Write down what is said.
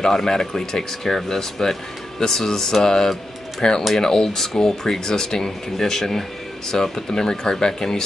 It automatically takes care of this, but this is apparently an old school pre-existing condition. So I put the memory card back in. You